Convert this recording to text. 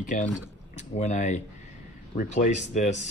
Weekend when I replaced this.